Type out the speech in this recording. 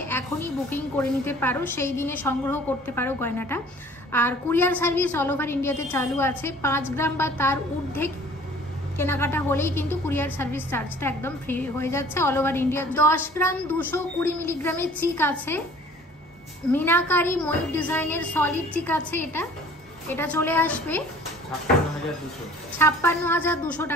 এখনই বুকিং করে নিতে পারো, সেই দিনে সংগ্রহ করতে পারো গয়নাটা। আর courier service all over ইন্ডিয়াতে চালু আছে। 5 গ্রাম বা তার ঊর্ধ্বে কেনাকাটা হলেই কিন্তু কুরিয়ার সার্ভিস চার্জটা একদম ফ্রি হয়ে যাচ্ছে অল ওভার ইন্ডিয়া। 10 গ্রাম 220 মিলিগ্রামের চিক আছে, মিনাকারি ময়ূর ডিজাইনের সলিড চিক আছে। এটা চলে আসবে 56,200। 56,200।